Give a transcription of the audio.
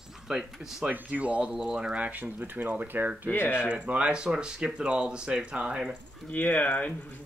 Like, it's like do all the little interactions between all the characters and shit. But I sort of skipped it all to save time. Yeah, and